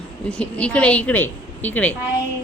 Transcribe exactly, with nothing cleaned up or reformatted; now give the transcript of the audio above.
इकडे इकडे इकडे. हाय.